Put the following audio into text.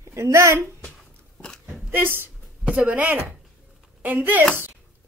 And then this is a banana. And this.